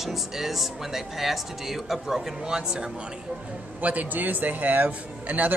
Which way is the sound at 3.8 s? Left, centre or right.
Right.